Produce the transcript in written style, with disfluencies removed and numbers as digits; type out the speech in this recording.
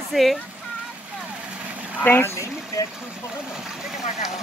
Tem. Ah, nem me pede que eu vou não.